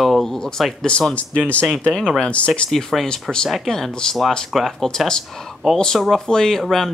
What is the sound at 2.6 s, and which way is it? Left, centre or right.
Speech, centre.